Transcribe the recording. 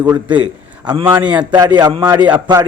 கொடுத்து அம்மானி அத்தாடி அம்மாடி அப்பாடி.